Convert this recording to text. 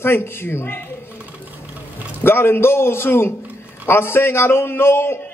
Thank you. God, and those who are saying, I don't know.